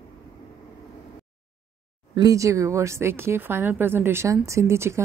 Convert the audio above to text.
लीजिए व्यूवर्स, देखिए final presentation Sindhi chicken.